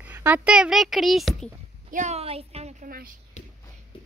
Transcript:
A to je bre Kristi. Joj, stalno promaši.